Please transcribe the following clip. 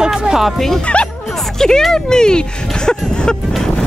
Looks poppy. Scared me.